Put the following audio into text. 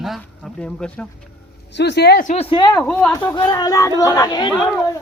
આપણે એમ કરશો. શું છે, શું છે? હું વાતો કરે? અલા, ડોલા.